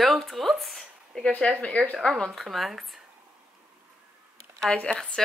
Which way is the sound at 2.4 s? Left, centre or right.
Centre.